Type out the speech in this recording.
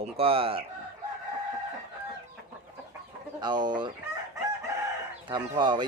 ผมก็ เอา ทำท่อไว้